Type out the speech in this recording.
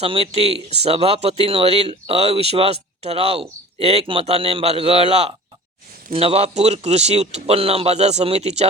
समिती सभापतींवरील अविश्वास ठराव एकमताने बारगळला. नवापूर कृषी उत्पन्न बाजार समितीच्या.